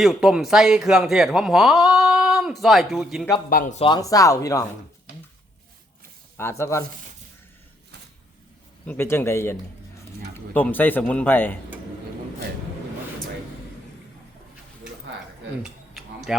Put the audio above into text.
อิ้วต้มใส่เครื่องเทศหอมๆ ซอยจุกินกับบั้งสองซาวพี่น้อง ปาดซะก่อน มันเป็นจั่งใดเย็น ต้มใส่สมุนไพร สมุนไพร สมุนไพร บุรพาก็ใส่หอม แจ๋